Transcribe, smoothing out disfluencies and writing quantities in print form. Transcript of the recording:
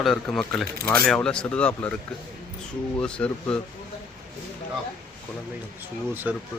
இருக்குது மக்களே, மாலியாவில் சிறுதாப்பில் இருக்குது. ஷூவு செருப்பு, குழந்தைகள் ஷூவு செருப்பு.